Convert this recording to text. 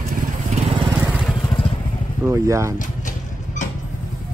Oh, yan.